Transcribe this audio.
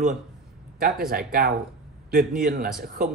Luôn. Các cái giải cao tuyệt nhiên là sẽ không.